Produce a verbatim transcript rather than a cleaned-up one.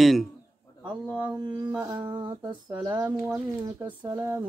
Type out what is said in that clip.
اللهم أنت السلام ومنك السلام.